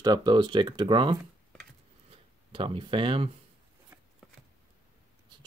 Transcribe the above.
Up, though, is Jacob deGrom, Tommy Pham,